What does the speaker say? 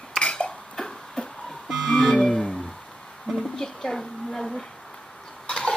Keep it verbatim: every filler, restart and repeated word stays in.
មានជាតិជ្រៅនៅ។